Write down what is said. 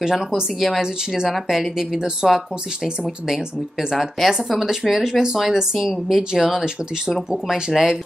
Eu já não conseguia mais utilizar na pele devido à sua consistência muito densa, muito pesada. Essa foi uma das primeiras versões, assim, medianas, com textura um pouco mais leve.